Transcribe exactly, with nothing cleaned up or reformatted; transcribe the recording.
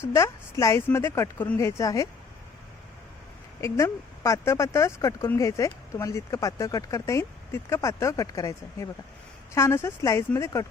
सुद्धा स्लाइसमध्ये कट करून घ्यायचं आहे. एकदम पातळ पातळच कट करून घ्यायचं आहे. तुम्हाला जितकं पातळ कट करता येईल तितकं पातळ कट करायचं. हे बघा, छान असं स्लाइसमध्ये कट.